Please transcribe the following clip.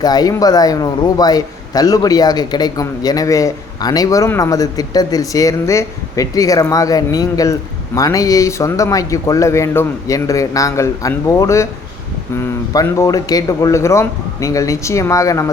50,000 ரூபாய் தள்ளுபடியாக கிடைக்கும். எனவே அனைவரும் நமது திட்டத்தில் சேர்ந்து வெற்றிகரமாக நீங்கள் மனையை சொந்தமாக்கி கொள்ள வேண்டும் என்று நாங்கள் அன்போடு பண்போடு கேட்டுக்கொள்ளுகிறோம். நீங்கள் நிச்சயமாக நமது.